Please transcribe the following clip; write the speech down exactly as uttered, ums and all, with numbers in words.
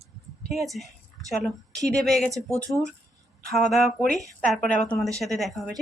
ঠিক আছে, চলো, খিদে পেয়ে গেছে প্রচুর, খাওয়া দাওয়া করি, তারপরে আবার তোমাদের সাথে দেখা হবে।